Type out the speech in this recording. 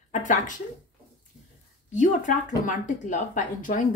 Attraction. You attract romantic love by enjoying